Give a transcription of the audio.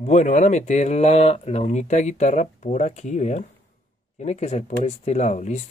Bueno, van a meter la uñita de guitarra por aquí, vean. Tiene que ser por este lado, ¿listo?